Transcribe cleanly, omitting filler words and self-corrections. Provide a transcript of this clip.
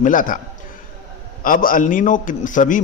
मिला था। अब अल नीनो सभी।